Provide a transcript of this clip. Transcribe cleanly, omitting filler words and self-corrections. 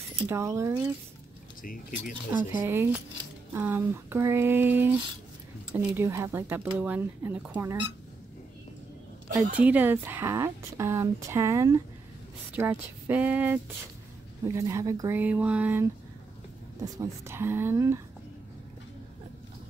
$6. See, you keep getting whistles. Okay. Gray. Then you do have like that blue one in the corner. Adidas hat, 10. Stretch fit. We're gonna have a gray one. This one's 10.